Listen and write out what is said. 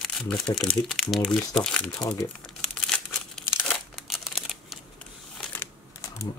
Unless I can hit more restocks in Target. I'm